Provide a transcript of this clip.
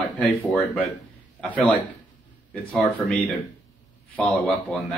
Pay for it, but I feel like it's hard for me to follow up on that.